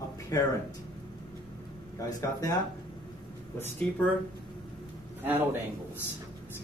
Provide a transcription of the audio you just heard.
Apparent. You guys got that? With steeper anode angles.